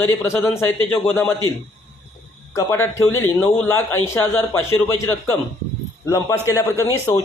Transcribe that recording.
प्रसाधन साहित्याच्या गोदामातील कपाटात ठेवलेली 9,80,500 रुपयाची रक्कम लंपास केल्याप्रकरणी.